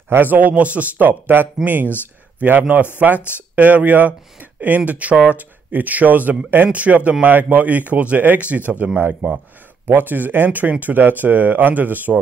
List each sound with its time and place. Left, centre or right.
0.1 s speech: right
9.8 s speech: right